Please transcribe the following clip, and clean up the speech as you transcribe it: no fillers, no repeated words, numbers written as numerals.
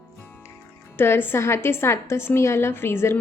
तर 6 ते 7 तास मी याला फ्रीजर.